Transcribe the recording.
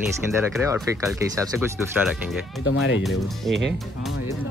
इसके अंदर रख रहे हैं और फिर कल के हिसाब से कुछ दूसरा रखेंगे। ये तो मारे ही रहे ये है। हाँ।